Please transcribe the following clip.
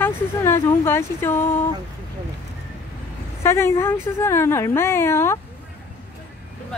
향수선화 좋은 거 아시죠? 사장님, 향수선화는 얼마예요?